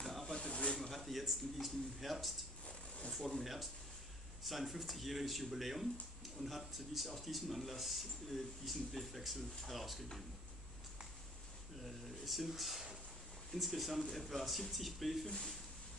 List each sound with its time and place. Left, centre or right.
0.0 s snake: centre
0.3 s snake: left
0.7 s a sound: centre
3.3 s speech: centre
4.4 s a man's voice: centre
11.8 s a man's voice: centre